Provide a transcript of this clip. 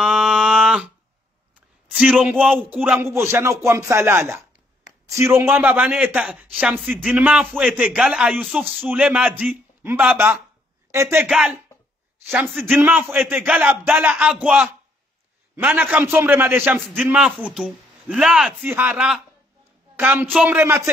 Tsirongoa ukura ngupvo djana ukwa mtsalala. Tsirongoa amba pvane eta Shamsidine Mafu est égal à Youssouf Soulé Madi Mbaba. Est égal. Shamsidine Mafu est égal à Abdallah Agwa. Mana kamtsomrema nde Shamsidine Mafu tu. La, tsihara. Kamtsomrema tsena